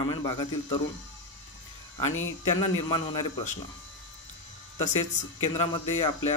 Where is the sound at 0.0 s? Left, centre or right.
Centre.